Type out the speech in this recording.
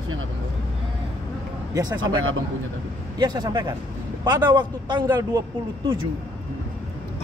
Yang abang bawa? Ya saya sampaikan. Apa yang abang punya tadi? Ya saya sampaikan. Pada waktu tanggal 27.